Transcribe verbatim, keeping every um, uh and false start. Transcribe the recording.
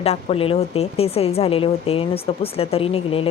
डाग पडलेले होते, ते सैल झालेले होते, नुसतं पुसलं तरी निघले.